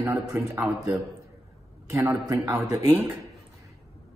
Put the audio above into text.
Cannot print out the ink.